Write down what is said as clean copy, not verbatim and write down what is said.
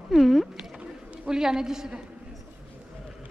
Ульяна, иди сюда.